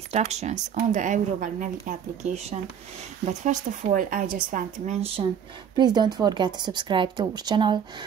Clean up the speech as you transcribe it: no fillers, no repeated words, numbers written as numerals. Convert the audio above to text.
Instructions on the Eurowag Navi application. But first of all, I just want to mention, please don't forget to subscribe to our channel.